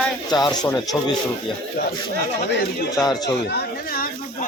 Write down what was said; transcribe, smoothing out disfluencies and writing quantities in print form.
426 રૂપિયા, 426.